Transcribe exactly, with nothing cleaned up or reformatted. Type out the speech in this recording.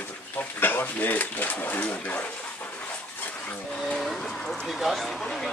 Yes, that's what you do about. And up you go.